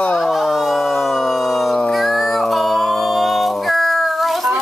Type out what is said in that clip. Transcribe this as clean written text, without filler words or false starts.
Oh, girl. Oh, girls.